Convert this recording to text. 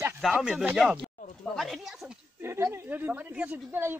যাও মে, লই যাও। বাবা রেডি আছো? বাবা রেডি আছো? দিতে।